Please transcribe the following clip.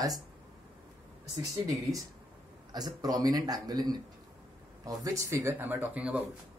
Has 60 degrees as a prominent angle in it. Now, which figure am I talking about?